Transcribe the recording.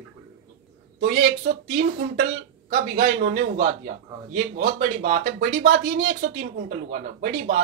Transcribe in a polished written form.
तो ये 103 कुंटल का बीघा इन्होंने उगा दिया। ये एक बहुत बड़ी बात है। बड़ी बात ये नहीं 103 कुंटल उगाना, बड़ी बात।